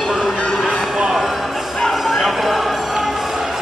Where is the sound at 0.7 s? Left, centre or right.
Right.